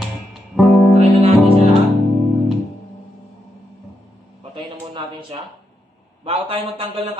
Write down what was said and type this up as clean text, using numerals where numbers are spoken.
Try na natin siya lahat. Patayin na muna natin siya. Bago tayo magtanggal ng